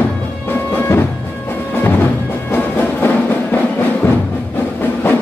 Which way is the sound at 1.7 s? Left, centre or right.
Left.